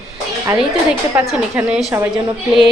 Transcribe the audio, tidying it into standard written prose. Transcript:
আর এই তো দেখতে পাচ্ছেন এখানে সবার জন্য প্লেট।